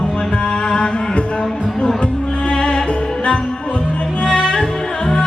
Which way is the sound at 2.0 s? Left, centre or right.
Left.